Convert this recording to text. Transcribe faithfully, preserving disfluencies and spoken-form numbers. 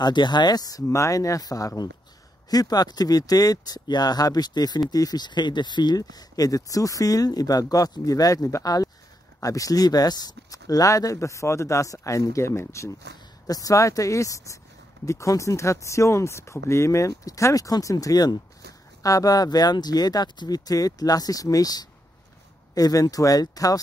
A D H S, meine Erfahrung. Hyperaktivität, ja, habe ich definitiv, ich rede viel, rede zu viel über Gott und die Welt und über alles, aber ich liebe es. Leider überfordert das einige Menschen. Das zweite ist die Konzentrationsprobleme. Ich kann mich konzentrieren, aber während jeder Aktivität lasse ich mich eventuell